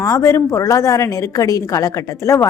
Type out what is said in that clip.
மாபெரும் பொருளாதார நெருக்கடியின் காலகட்டத்தில்.